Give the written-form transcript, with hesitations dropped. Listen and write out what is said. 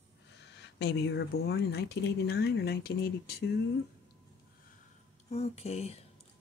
Maybe you were born in 1989 or 1982. Okay.